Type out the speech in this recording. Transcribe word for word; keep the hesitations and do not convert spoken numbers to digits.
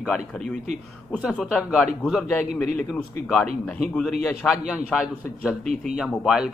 गाड़ी खड़ी हुई थी। उसने सोचा कि गाड़ी गुजर जाएगी मेरी, लेकिन उसकी गाड़ी नहीं गुजरी है। शायद या शायद उससे जल्दी थी या मोबाइल।